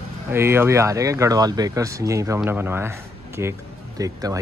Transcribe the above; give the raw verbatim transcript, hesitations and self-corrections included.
ये अभी आ रहे हैं गढ़वाल बेकर्स, यहीं पे हमने बनवाया है केक, देखते हैं भाई।